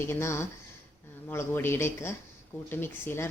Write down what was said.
മുളക് പൊടിയുടെയൊക്കെ കൂട്ട് മിക്സിയിൽ.